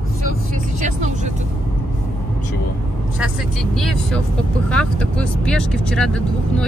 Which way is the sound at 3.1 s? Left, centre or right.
Centre.